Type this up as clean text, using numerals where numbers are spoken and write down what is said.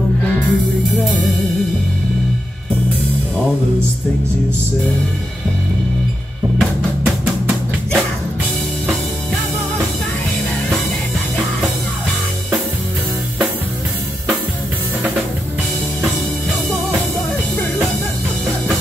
Make you regret all those things you said.